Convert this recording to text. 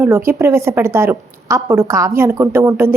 లోకి ప్రవేశపెడతారు. అప్పుడు కావ్య అనుకుంటూ ఉంటుంది.